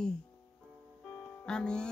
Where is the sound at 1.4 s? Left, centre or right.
Centre.